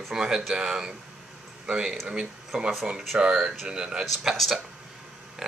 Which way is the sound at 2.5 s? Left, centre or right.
Centre.